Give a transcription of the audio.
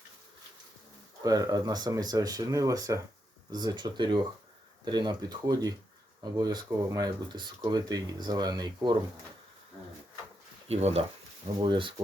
Тепер одна самиця ощенилася з чотирьох, три на підході. Обов'язково має бути соковитий зелений корм і вода. Обов'язково.